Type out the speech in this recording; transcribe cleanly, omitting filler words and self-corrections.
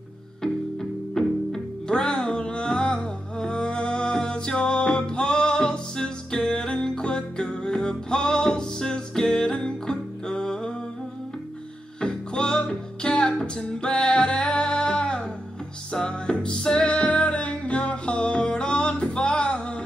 Brown eyes, your pulse is getting quicker, your pulse is getting quicker. Quote Captain Badass, I'm setting your heart on fire.